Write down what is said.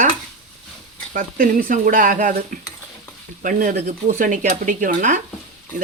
10 நிமிஷம் கூட ஆகாது பண்ணுறதுக்கு. பூசணிக்காய் பிடிக்கும்னா.